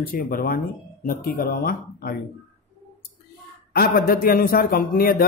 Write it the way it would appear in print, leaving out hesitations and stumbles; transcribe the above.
છે ભરવાની નક્કી કરવામાં આવ્યું. આ પદ્ધતિ અનુસાર કંપનીએ દર